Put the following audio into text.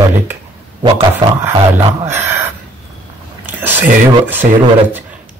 ذلك وقف على سيرورة.